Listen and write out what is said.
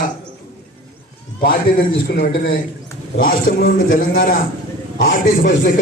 బాధ్యతలు తీసుకున్న వెంటనే రాష్ట్రంలో ఉన్న తెలంగాణ ఆర్టీసీ బస్సులు.